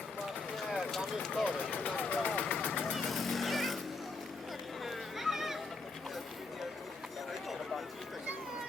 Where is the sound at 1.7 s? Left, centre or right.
Centre.